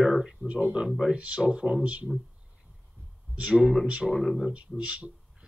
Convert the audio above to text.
It was all done by cell phones and Zoom and so on, and it was.